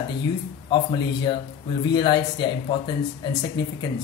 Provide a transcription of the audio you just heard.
The youth of Malaysia will realize their importance and significance.